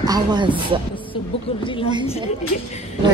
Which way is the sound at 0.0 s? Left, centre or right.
Centre.